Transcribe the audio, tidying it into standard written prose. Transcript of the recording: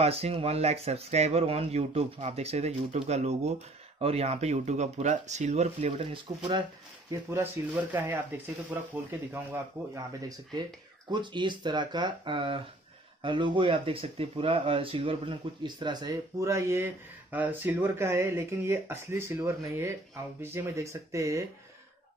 Passing 1 lakh subscriber on YouTube. आप देख सकते हैं यूट्यूब का लोगो और यहाँ पे यूट्यूब का पूरा silver play button, इसको पूरा ये पूरा सिल्वर का है। आप देख सकते हो, पूरा खोल के दिखाऊंगा आपको। यहाँ पे देख सकते हैं कुछ इस तरह का लोगो है, आप देख सकते हैं पूरा सिल्वर बटन कुछ इस तरह से है। पूरा ये सिल्वर का है, लेकिन ये असली सिल्वर नहीं है। आप पीछे में देख सकते हैं।